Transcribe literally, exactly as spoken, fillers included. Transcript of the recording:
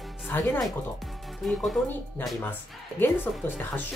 下げないことということになります。原則としてハッシュ。